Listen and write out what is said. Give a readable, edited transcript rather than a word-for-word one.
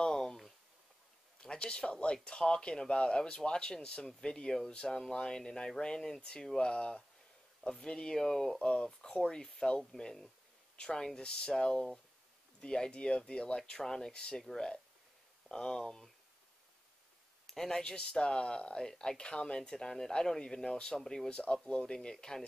I just felt like talking about, I was watching some videos online and I ran into a video of Corey Feldman trying to sell the idea of the electronic cigarette. And I just, I commented on it. I don't even know, somebody was uploading it kind of